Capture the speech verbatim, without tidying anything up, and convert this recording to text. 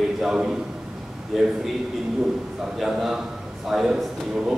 Gerejawi, Jeffrey Pinjun, Sarjana Sains Teolog.